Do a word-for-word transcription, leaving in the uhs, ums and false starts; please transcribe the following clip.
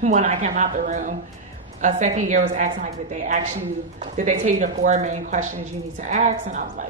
When I came out the room, a second year was asking, like, did they ask you, did they tell you the four main questions you need to ask? And I was like,